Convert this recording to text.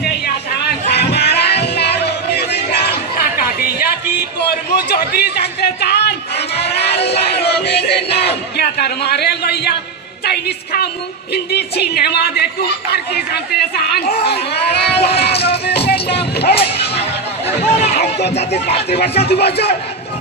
টাকা দিয়া কি করবো যদি জানতে চান? আমার আল্লাহ নবীজির নাম। গেতার মারে লইয়া চাইনিজ খামু, হিন্দি সিনেমা দেখু, আর কি জানতে চান? আন্তর্জাতিক মাতৃভাষা দিবসে।